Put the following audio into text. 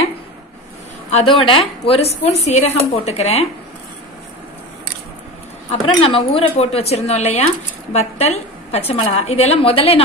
அதோட ஒரு ஸ்பூன் சீரகம் போட்டுக்கிறேன். அப்புறம் நம்ம ஊற போட்டு வச்சிருந்தோம் இல்லையா வத்தல், பச்சை மிளகா, இதெல்லாம் முதல்ல நான்